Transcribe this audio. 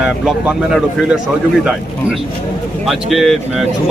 Block convener রফিউলের সহযোগিতায় আজকে ঝুমা।